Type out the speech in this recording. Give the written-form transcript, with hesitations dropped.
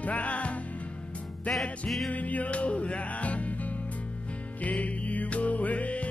Cry, that tear in your eye gave you away.